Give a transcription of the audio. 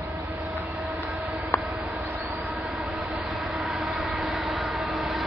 (no speech)